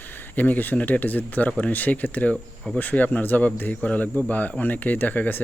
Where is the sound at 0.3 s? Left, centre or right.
Left.